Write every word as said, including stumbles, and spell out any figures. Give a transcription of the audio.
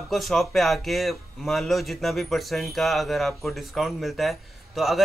आपको शॉप पे आके मान लो जितना भी परसेंट का अगर आपको डिस्काउंट मिलता है, तो अगर।